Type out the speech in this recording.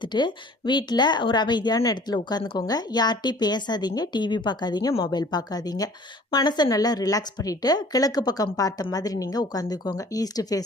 வீட்டில் ஒரு அமைதியான இடத்துல உட்காந்துக்கோங்க. யார்கிட்டையும் பேசாதீங்க, டிவி பார்க்காதீங்க, மொபைல் பார்க்காதீங்க. மனசை நல்லா ரிலாக்ஸ் பண்ணிவிட்டு கிழக்கு பக்கம் பார்த்த மாதிரி நீங்கள் உட்காந்துக்கோங்க. East face.